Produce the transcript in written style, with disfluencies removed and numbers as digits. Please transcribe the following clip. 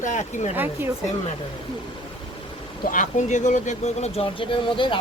একই matter, same matter. তো এখন যেগুলো দেখবো এগুলো জর্জেটের মধ্যে।